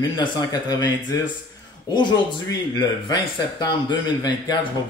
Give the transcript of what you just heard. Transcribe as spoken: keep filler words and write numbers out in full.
mille neuf cent quatre-vingt-dix. Aujourd'hui, le vingt septembre deux mille vingt-quatre, je vais vous